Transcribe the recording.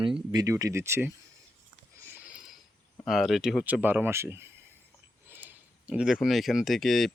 আমি ভিডিওটি দিচ্ছি। আর এটি হচ্ছে 12 মাসি। যে দেখুন, এখান থেকে।